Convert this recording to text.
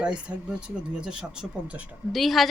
Price থাকবে হচ্ছে 2750 টাকা।